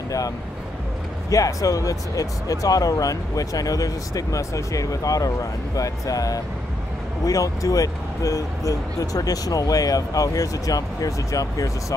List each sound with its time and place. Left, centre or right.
1.3 s speech: left